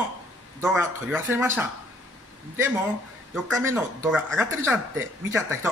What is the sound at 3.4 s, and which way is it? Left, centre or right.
Speech, centre.